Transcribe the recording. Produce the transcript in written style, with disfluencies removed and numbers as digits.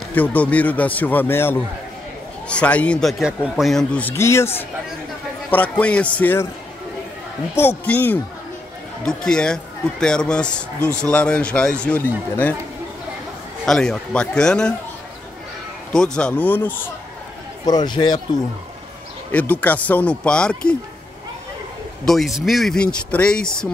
Teodomiro da Silva Melo saindo aqui acompanhando os guias para conhecer um pouquinho do que é o Termas dos Laranjais em Olímpia, né? Olha aí, ó, que bacana. Todos os alunos, projeto Educação no Parque 2023,